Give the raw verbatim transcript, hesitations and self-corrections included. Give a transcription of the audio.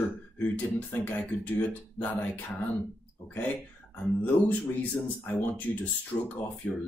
Who didn't think I could do it that I can, okay? And those reasons I want you to stroke off your